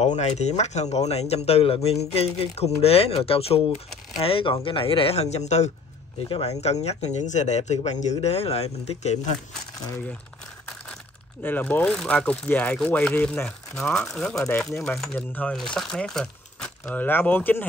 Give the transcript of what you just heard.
Bộ này thì mắc hơn bộ này 140 là nguyên cái khung đế là cao su ấy, còn cái này rẻ hơn 140. Thì các bạn cân nhắc những xe đẹp thì các bạn giữ đế lại mình tiết kiệm thôi. Rồi, đây là bố ba cục dài của quay rim nè, nó rất là đẹp nha các bạn, nhìn thôi là sắc nét rồi. Rồi lá bố chính.